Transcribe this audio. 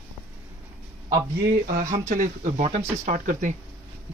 अब ये हम चले बॉटम से स्टार्ट करते हैं।